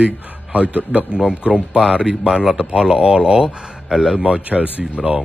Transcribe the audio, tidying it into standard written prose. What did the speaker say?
ហើយទៅដឹកនាំក្រុមប៉ារីសបានលទ្ធផលល្អល្អឥឡូវមក Chelsea ម្ដង។